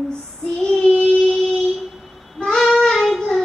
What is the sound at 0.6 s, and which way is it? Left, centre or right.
Child singing, centre.